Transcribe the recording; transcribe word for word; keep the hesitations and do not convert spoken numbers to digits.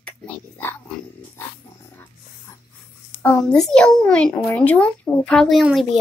Maybe that one, that one, that one. Um, this yellow and orange one will probably only be